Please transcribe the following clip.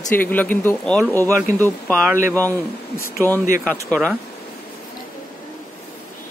এগুলো কিন্তু all over কিন্তু পার্ল এবং স্টোন দিয়ে কাজ করা।